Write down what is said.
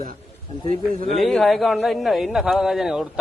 திருப்பி. வெளியே கயக்காண்டா என்ன என்ன கதை? ஒரு.